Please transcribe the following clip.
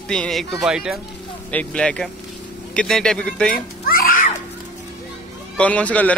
तीन, एक तो वाइट है, एक ब्लैक है। कितने टाइप के कुत्ते हैं? कौन कौन से कलर?